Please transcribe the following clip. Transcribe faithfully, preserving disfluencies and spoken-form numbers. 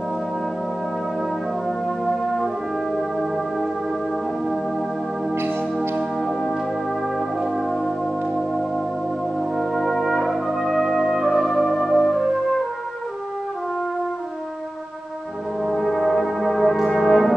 (no speech)